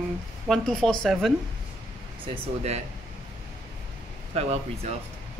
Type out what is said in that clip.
1247. Says so there. Quite well preserved.